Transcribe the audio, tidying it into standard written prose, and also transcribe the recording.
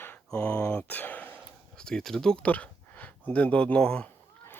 От. Стоїть редуктор один до одного.